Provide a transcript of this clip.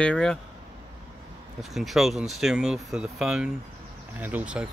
Area. There's controls on the steering wheel for the phone and also